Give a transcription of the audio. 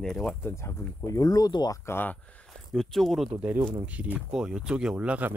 내려왔던 자국이 있고, 요로도 아까 요쪽으로도 내려오는 길이 있고, 요쪽에 올라가면.